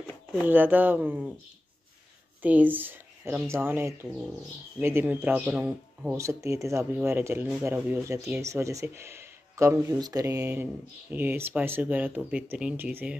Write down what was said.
फिर ज़्यादा तेज़ रमज़ान है तो मैदे में प्रॉब्लम हो सकती है, तेज़ाबी वगैरह जलन वगैरह भी हो जाती है, इस वजह से कम यूज़ करें ये स्पाइस वगैरह तो बेहतरीन चीज़ें हैं।